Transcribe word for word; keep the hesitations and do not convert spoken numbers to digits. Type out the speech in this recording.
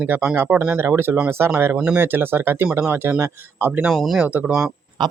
கேட்பாங்க. அப்போ உடனே அந்த ரவுடி சொல்லுவாங்க, சார் நான் வேறு ஒன்றுமே வச்சில்ல சார், கத்தி மட்டும் தான் வச்சிருந்தேன் அப்படின்னு அவன் உண்மையை ஒத்துக்கிடுவான்.